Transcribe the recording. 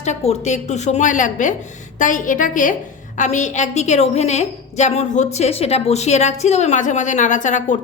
করতে একটু সময় লাগবে, তাই এটাকে আমি একদিকের ওভেনে যেমন হচ্ছে সেটা বসিয়ে রাখছি, তবে মাঝে মাঝে নাড়াচাড়া করতে।